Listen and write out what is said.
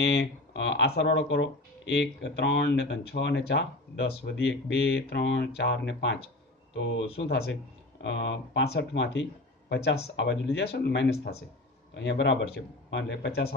આ સરવાળો કરો, 1, 3 ને 3 6 ને 4 10, વધી 1, 2, 3, 4 ને 5. તો શું થશે? 65માંથી 50 આ બાજુ લઈ જશો ને, માઇનસ થશે. તો અહીંયા બરાબર છે, એટલે 50.